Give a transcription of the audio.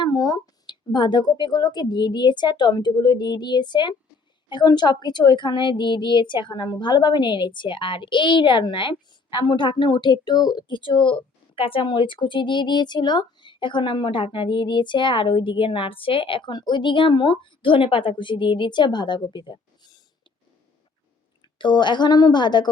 আম্মু বাঁধাকপিগুলোকে দিয়ে দিয়েছে আর টমেটোগুলো দিয়ে দিয়েছে। এখন সব কিছু ওইখানে দিয়ে দিয়েছে। এখন আম্মু ভালোভাবে নিয়ে নিচ্ছে। আর এই রান্নায় আম্মু ঢাকনা উঠে একটু কিছু কাঁচা মরিচ কুচি দিয়ে দিয়েছিল। এখন আম্মু ঢাকনা দিয়ে দিয়েছে আর ওইদিকে নাড়ছে। এখন ওইদিকে আম্মু ধনে পাতা কুচি দিয়ে দিচ্ছে বাঁধাকপিতে। তো এখন আম্মু বাঁধাকপি।